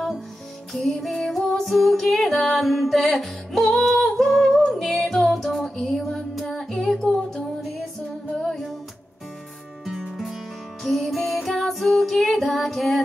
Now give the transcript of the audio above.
君を好きなんてもう二度と言わないことにするよ。君が好きだけ。